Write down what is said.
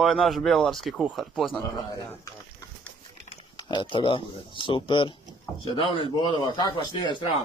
Ovo je naš bjelovarski kuhar, poznat. Eto ga, super. 17 bodova, kakva vas nije sram?